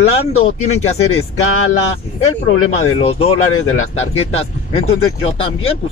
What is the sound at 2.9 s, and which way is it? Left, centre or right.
Speech, left.